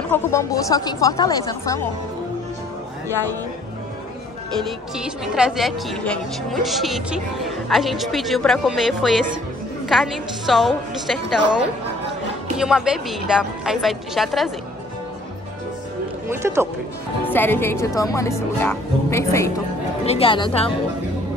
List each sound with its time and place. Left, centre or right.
0.1 s speech: centre
4.6 s a woman's voice: centre
12.5 s a woman's voice: centre
16.3 s speech: centre
17.3 s speech: centre